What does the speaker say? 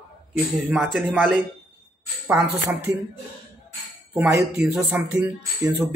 कि Himachal Himalaya 500 something, Kumaon 300 something, 320।